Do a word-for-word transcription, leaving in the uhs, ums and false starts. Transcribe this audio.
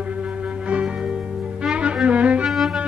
(no speech)